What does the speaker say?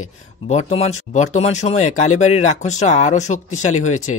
বর্তমান সময়ে কালীবাড়ির রাক্ষসরা আরও শক্তিশালী হয়েছে।